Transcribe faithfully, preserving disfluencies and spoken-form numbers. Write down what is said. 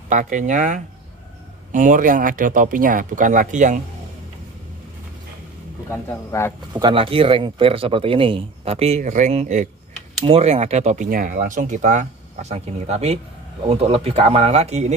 Pakainya mur yang ada topinya, bukan lagi yang bukan bukan lagi ring per seperti ini, tapi ring eh mur yang ada topinya. Langsung kita pasang gini. Tapi untuk lebih keamanan lagi, ini.